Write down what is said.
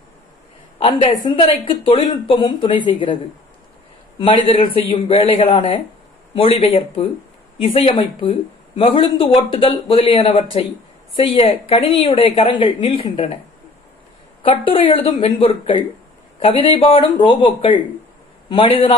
அந்த சிந்தனைக்கு தொழில்நுட்பமும் துணை செய்கிறது. மனிதர்கள் செய்யும் வேலைகளான மொழிபெயர்ப்பு, இசையமைப்பு, மகிழுந்து ஓட்டுதல் முதலியனவற்றை செய்ய கணினியுடைய கரங்கள் நீள்கின்றன. கட்டுரை எழுதும் மென்பொருட்கள், கவிதை பாடும் ரோபோக்கள் மனிதனால்.